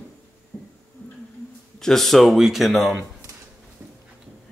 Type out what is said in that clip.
Just so we can.